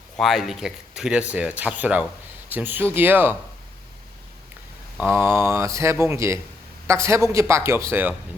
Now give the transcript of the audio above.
과일 이렇게 드렸어요. 잡수라고. 지금 쑥이요. 세 봉지, 딱 세 봉지밖에 없어요.